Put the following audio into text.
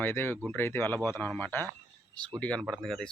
అయితే గుంటూరు అయితే వెళ్ళబోతున్నాం అనమాట. స్కూటీ కనపడుతుంది కదా.